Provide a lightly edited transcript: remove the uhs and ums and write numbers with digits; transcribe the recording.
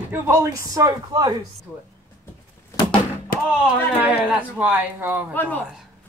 You're bowling so close to it. Oh no, that's why. Oh my God. One more.